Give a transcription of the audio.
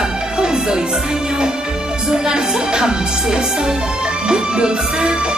Không rời xa nhau, dù ngàn sông thẳm suối sâu, bước đường xa.